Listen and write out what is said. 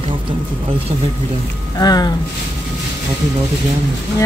Dann ist das Eis schon weg wieder. Kaufen die Leute gerne.